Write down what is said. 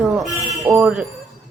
তো ওর।